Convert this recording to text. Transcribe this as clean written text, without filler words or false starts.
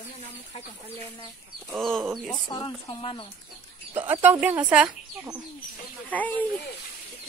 Oh, yes. Tok beng asa. Hai.